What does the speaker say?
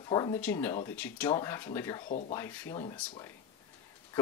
Important that you know that you don't have to live your whole life feeling this way.